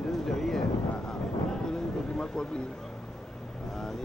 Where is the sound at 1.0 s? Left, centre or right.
Centre.